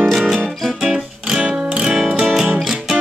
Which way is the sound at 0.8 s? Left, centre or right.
Centre.